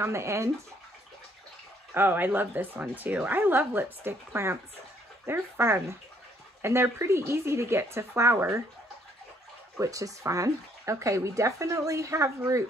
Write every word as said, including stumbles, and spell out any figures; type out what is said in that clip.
On the end. Oh, I love this one too. I love lipstick plants. They're fun. And they're pretty easy to get to flower, which is fun. Okay, we definitely have root.